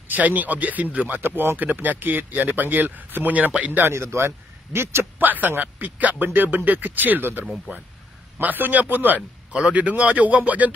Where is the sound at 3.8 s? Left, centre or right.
Right.